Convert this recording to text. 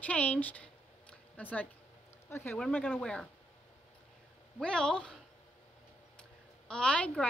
Changed. I was like, okay, what am I going to wear? Well, I